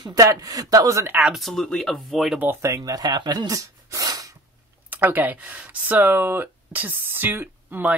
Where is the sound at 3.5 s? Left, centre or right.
Right.